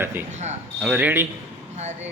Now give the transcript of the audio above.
હા. હવે રેડી? હા.